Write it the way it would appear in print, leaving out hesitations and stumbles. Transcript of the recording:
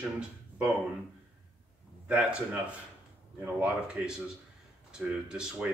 Bone, that's enough in a lot of cases to dissuade.